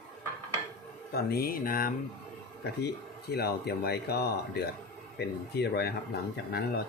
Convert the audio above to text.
ตอนนี้น้ำกะทิที่เราเตรียมไว้ก็เดือดเป็นที่เรียบร้อยนะครับ หลังจากนั้นเรา